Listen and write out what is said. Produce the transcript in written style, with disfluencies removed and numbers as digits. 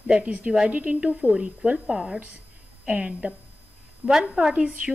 that is divided into four equal parts, and the one part is